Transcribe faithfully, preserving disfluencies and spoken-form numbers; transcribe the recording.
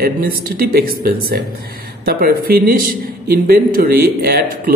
Administrative এক্সপেন্সে। তারপরে finish inventory at.